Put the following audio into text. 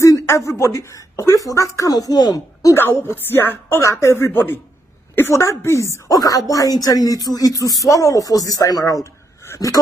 Everybody. Okay, for that kind of worm, m ga-awụpụta ya, ọ ga-ata everybody. If for that bees, ọ ga-agba anyị ncha niile, it will swallow all of us this time around. Because